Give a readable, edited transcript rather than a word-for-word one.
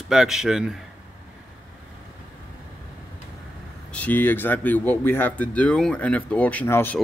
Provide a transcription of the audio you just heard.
Inspection. See exactly what we have to do and if the auction house